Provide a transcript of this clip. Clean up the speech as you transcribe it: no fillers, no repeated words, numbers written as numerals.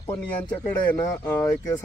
पण यांच्याकडे आहे ना एक.